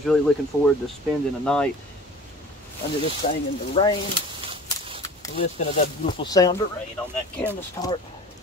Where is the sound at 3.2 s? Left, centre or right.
Left.